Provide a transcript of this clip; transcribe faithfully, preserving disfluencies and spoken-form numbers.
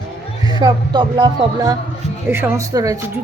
সব তবলা ফবলা এই সমস্ত রয়েছে।